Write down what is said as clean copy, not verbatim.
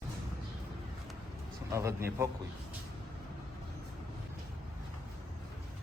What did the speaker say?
To nawet niepokój.